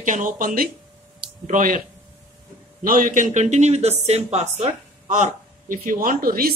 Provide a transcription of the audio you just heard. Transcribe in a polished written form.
Can open the drawer. Now you can continue with the same password, or if you want to